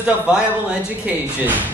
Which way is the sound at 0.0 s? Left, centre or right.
Centre.